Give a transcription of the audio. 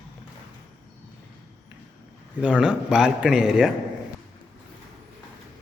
ഇതാണ് balcony area.